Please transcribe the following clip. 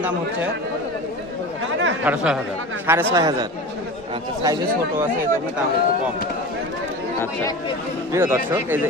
দাম হচ্ছে? 6,500। 6,500। আচ্ছা, সাইজে ছোট আছে, এই জন্য দাম একটু কম। আচ্ছা প্রিয় দর্শক, এই যে।